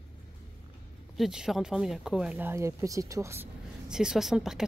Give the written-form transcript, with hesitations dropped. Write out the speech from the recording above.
De différentes formes, il y a koala, il y a le petit ours. C'est 60 par